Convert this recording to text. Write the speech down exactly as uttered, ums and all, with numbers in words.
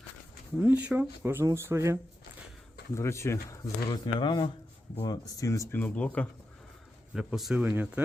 Ну нічого, кожному своє. До речі, зворотня рама, бо стіни з піноблока для посилення.